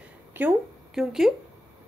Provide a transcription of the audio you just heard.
क्यों? क्योंकि।